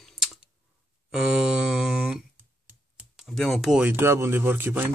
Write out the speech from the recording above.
Abbiamo poi due album dei Porcupine.